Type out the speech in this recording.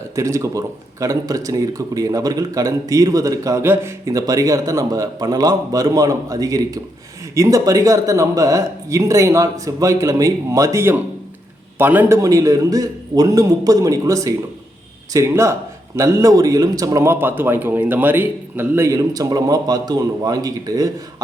தெரிஞ்சுக்க போகிறோம். கடன் பிரச்சனை இருக்கக்கூடிய நபர்கள் கடன் தீர்வதற்காக இந்த பரிகாரத்தை நம்ம பண்ணலாம், வருமானம் அதிகரிக்கும். இந்த பரிகாரத்தை நம்ம இன்றைய நாள் செவ்வாய்க்கிழமை மதியம் 12 மணியிலிருந்து 1:30 மணிக்குள்ளே செய்யணும். சரிங்களா? நல்ல ஒரு எலுமிச்சம்பழமாக பார்த்து வாங்கிக்கோங்க. இந்த மாதிரி நல்ல எலுமிச்சம்பழமாக பார்த்து ஒன்று வாங்கிக்கிட்டு